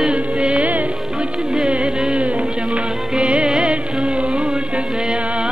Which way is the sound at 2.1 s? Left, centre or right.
Right.